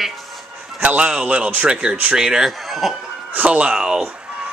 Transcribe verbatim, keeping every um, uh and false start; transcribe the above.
Hello, little trick-or-treater. Hello.